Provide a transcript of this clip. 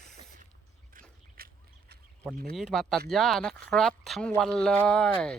วันนี้มาตัดหญ้านะครับ ทั้งวันเลย